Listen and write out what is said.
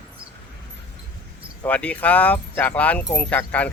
สวัสดีครับ จากร้านกงจักรการ